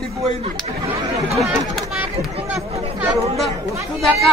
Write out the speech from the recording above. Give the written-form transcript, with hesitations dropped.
పోయింది. వస్తుంది అక్క.